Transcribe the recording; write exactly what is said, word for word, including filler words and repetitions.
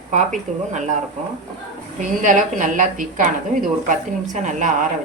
Copy தூளும் நல்லாயிருக்கும். இப்போ இந்த அளவுக்கு நல்லா திக்கானதும் இது ஒரு பத்து நிமிஷம் நல்லா ஆற.